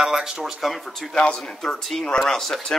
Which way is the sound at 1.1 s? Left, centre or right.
Left.